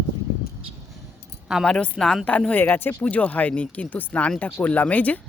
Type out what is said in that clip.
আমারও স্নান টান হয়ে গেছে, পুজো হয়নি কিন্তু স্নানটা করলাম। এই যে।